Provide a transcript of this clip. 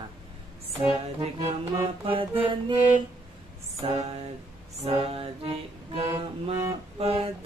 Sa re ga ma pa da ni sa, sa re ga ma pa.